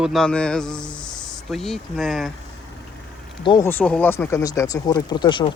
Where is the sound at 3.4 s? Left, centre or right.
Centre.